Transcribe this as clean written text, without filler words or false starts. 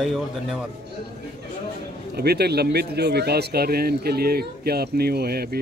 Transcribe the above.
और धन्यवाद। अभी तक लंबित जो विकास कार्य हैं इनके लिए क्या अपनी वो है अभी?